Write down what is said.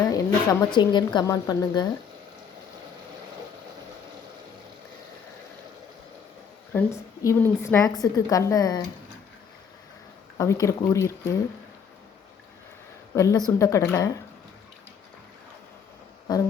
என்ன சமைச்சிங்கன்னு கமெண்ட் பண்ணுங்கள். Friends, evening ஸ்நாக்ஸுக்கு கடல அவிக்கிற கூறி இருக்குது. வெள்ளை சுண்டக்கடலை பாருங்கள்.